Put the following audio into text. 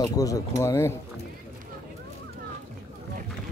Koza kumanê.